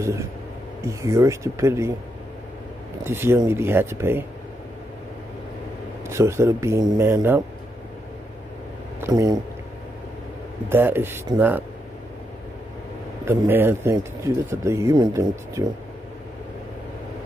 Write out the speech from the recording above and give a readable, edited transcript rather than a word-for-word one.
Of your stupidity, this young lady had to pay. So instead of being manned up, I mean, that is not the man thing to do. That's not the human thing to do.